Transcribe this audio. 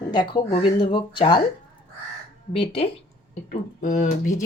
দেখো গোবিন্দভোগ চাল বেটে একটু ভিজিয়ে।